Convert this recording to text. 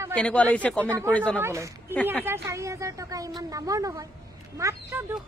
কেনেকুৱা লাগিছে কমেণ্ট কৰি জনাবলৈ। 3000 4000 টকা ইমান দামৰ নহয়, মাত্ৰ 200।